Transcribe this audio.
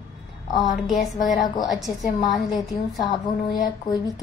और गैस वगैरह को अच्छे से मांज लेती हूँ, साबुन हो या कोई भी।